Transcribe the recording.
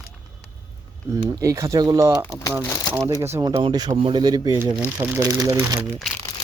এই খাঁচাগুলো আপনার আমাদের কাছে মোটামুটি সব মডেলেরই পেয়ে যাবেন, সব গাড়িগুলোরই হবে।